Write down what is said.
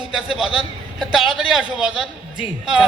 হইতাছে বাজান, তাড়াতাড়ি আসো বাজান। জি। হ্যাঁ।